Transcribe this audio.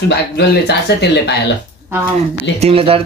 भाग जसले चाट्छ त्यसले पायो। ल। तिमीले।